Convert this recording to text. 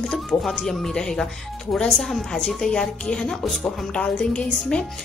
तो बहुत यम्मी रहेगा। थोड़ा सा हम भाजी तैयार किए हैं ना, उसको हम डाल देंगे इसमें।